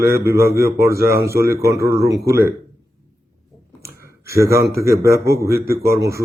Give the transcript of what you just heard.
বিভাগীয় পর্যায়ে আঞ্চলিক কন্ট্রোল রুম খুলে সেখান থেকে ব্যাপক ভিত্তিক কর্মসূচি।